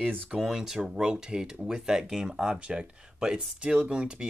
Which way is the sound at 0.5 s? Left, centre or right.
Centre.